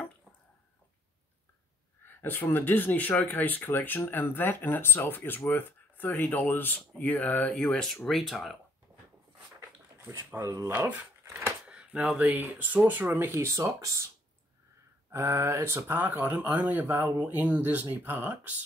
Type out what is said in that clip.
It's from the Disney Showcase collection, and that in itself is worth $30 US retail, which I love. Now, the Sorcerer Mickey socks, it's a park item only available in Disney parks.